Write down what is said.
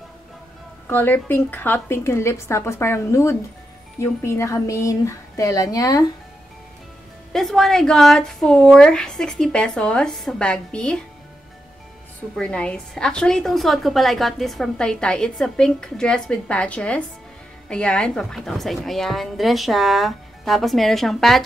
Color pink, hot pink yung lips. Tapos parang nude yung pinaka-main tela niya. This one I got for 60 pesos sa Bagby. Super nice. Actually, itong suot ko pala, I got this from Taytay. It's a pink dress with patches. Ayan, papakita ko sa inyo. Ayan, dress siya. Tapos meron siyang patch.